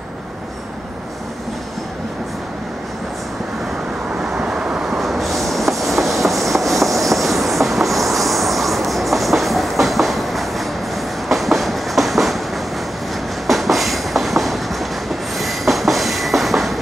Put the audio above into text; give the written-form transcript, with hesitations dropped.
(no speech)